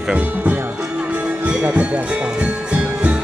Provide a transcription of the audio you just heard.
Kan. Ya. Kita terbiasa.